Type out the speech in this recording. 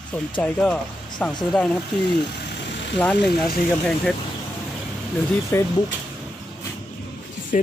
สนใจก็สั่งซื้อได้นะครับที่ ร้านหนึ่ง RC กำแพงเพชร หรือที่ Facebook